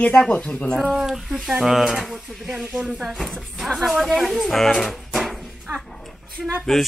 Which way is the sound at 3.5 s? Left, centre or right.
Centre.